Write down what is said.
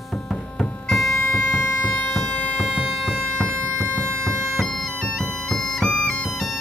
(no speech)